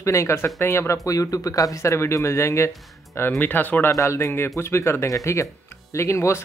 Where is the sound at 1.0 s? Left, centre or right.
Left.